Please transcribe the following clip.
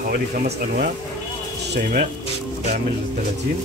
حوالي 5 أنواع. الشيماء ده عامل 30.